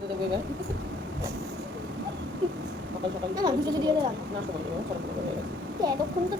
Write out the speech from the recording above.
দেবো এবার। সকাল সকাল। না, দুটো দিয়ে দেওয়া। না, সময় নেই, 6:15 হয়ে গেছে। এতক্ষণ তো।